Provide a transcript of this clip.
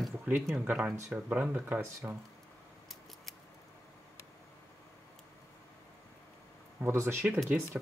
Двухлетнюю гарантию от бренда Casio. Водозащита 10.